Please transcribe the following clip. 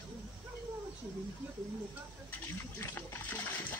Вообще денег нету, у него карта.